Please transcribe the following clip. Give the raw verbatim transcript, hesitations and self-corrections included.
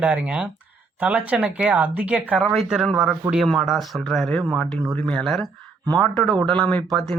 கிடாரிங்க. தலைச்சனுக்கே அதிக கறவை திறன் வரக்கூடிய மாடாக சொல்கிறாரு மாட்டின் உரிமையாளர். மாட்டோட உடலமைப்பு பார்த்தீங்கன்னா.